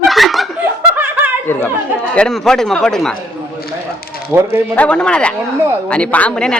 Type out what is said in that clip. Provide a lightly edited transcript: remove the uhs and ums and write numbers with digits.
இரு பாப்பா, எடுமா, போட்டுக்குமா போட்டுக்குமா. ஒரு கை மட்டும். ஒண்ணும் பண்ணாத. நீ பாம்புனே.